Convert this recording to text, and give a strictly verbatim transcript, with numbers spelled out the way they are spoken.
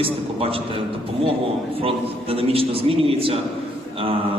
Побачите допомогу, фронт динамічно змінюється.